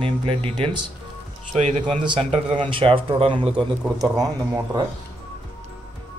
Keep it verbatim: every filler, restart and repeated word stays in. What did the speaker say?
Name plate details. So இதுக்கு வந்து centre driven ஷாஃப்டோட நம்மளுக்கு வந்து கொடுத்துட்றோம் இந்த மோட்டரை.